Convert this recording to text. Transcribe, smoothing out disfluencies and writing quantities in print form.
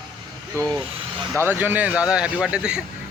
তো দাদার জন্যে, দাদা হ্যাপি বার্থডেতে।